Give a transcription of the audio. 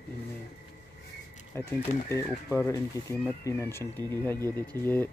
इनमें I think in पे ऊपर इनकी कीमत भी मेंशन की गई है। ये देखिए, ये।